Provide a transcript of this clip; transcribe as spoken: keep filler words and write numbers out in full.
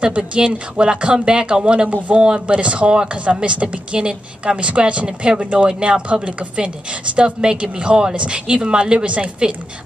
To begin, will I come back? I wanna move on, but it's hard cause I missed the beginning. Got me scratching and paranoid, now I'm public offending. Stuff making me heartless, even my lyrics ain't fitting.